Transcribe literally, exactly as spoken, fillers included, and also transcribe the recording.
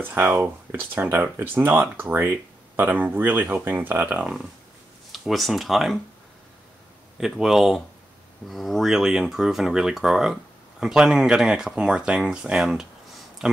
With how it's turned out. It's not great, but I'm really hoping that um, with some time, it will really improve and really grow out. I'm planning on getting a couple more things, and I'm